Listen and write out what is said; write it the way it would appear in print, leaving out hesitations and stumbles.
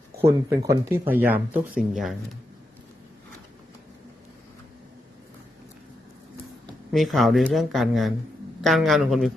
คุณเป็นคนที่พยายามทุกสิ่งอย่าง มีข่าวดีเรื่องการงาน การงานของคุณมี